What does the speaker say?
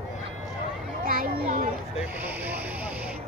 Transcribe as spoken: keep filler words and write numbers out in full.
Daddy.